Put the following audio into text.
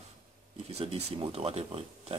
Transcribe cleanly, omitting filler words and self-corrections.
If it's a DC motor, whatever type.